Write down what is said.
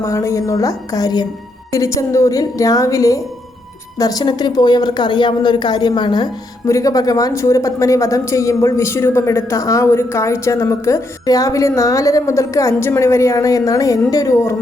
ആണ് എന്നുള്ള കാര്യം. തിരുച്ചെന്തൂരിൽ രാവിലെ ദർശനത്തിന് പോയവർക്ക് അറിയാവുന്ന ഒരു കാര്യമാണ്, മുരുക ഭഗവാൻ ശൂരപത്മനെ വധം ചെയ്യുമ്പോൾ വിശ്വരൂപമെടുത്ത ആ ഒരു കാഴ്ച നമുക്ക് രാവിലെ 4:30 മുതൽക്ക് 5 മണി വരെയാണ് എന്നാണ് എന്റെ ഒരു ഓർമ്മ.